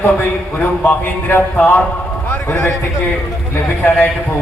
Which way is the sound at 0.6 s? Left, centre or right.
Left.